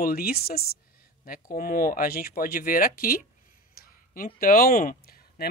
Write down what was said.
Roliças, né, como a gente pode ver aqui. Então, né,